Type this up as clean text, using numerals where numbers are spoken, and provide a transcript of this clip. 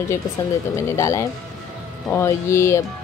मुझे पसंद है तो मैंने डाला है। और ये अब।